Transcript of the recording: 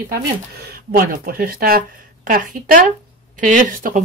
También. Bueno, pues esta cajita, que es esto.